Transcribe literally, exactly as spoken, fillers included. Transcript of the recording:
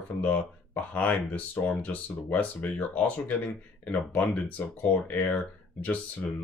From the behind this storm just to the west of it. You're also getting an abundance of cold air just to the